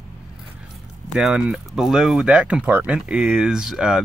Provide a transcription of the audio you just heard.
Down below that compartment is